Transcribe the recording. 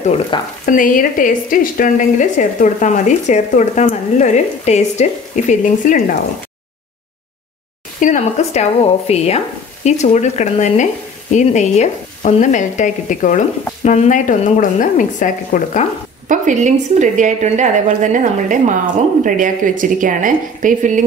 കൊടുക്കാം. അപ്പം നെയ്യുടെ ടേസ്റ്റ് ഇഷ്ടമുണ്ടെങ്കിൽ ചേർത്ത് കൊടുത്താൽ മതി. ചേർത്ത് കൊടുത്താൽ നല്ലൊരു ടേസ്റ്റ് ഈ ഫില്ലിങ്സിലുണ്ടാവും. ഇനി നമുക്ക് സ്റ്റൗ ഓഫ് ചെയ്യാം. ഈ ചൂടിൽ കിടന്ന് തന്നെ ഈ നെയ്യ് ഒന്ന് മെൽറ്റായി കിട്ടിക്കോളും. നന്നായിട്ടൊന്നും കൂടെ ഒന്ന് മിക്സാക്കി കൊടുക്കാം. അപ്പം ഫില്ലിങ്സും റെഡി ആയിട്ടുണ്ട്. അതേപോലെ തന്നെ നമ്മളുടെ മാവും റെഡിയാക്കി വെച്ചിരിക്കുകയാണ്. അപ്പം ഈ ഫില്ലിംഗ്